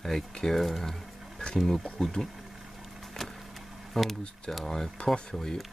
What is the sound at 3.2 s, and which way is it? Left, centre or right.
Vehicle, centre.